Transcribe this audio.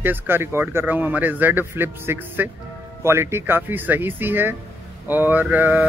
इसका रिकॉर्ड कर रहा हूँ हमारे Z Flip 6 से। क्वालिटी काफ़ी सही सी है और।